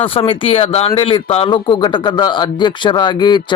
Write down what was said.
ಸಮಿತಿಯ ದಾಂಡೇಲಿ ತಾಲೂಕು ಘಟಕದ ಅಧ್ಯಕ್ಷರಾಗಿ.